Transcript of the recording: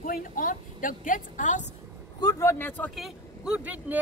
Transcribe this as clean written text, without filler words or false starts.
Going on, the gate house, good road networking, good.